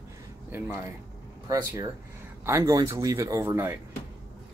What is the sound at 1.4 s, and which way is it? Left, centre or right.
Speech, centre.